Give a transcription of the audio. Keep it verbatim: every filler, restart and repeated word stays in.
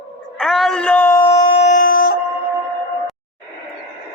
Hello.